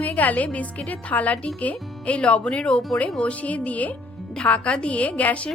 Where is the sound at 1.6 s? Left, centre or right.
Left.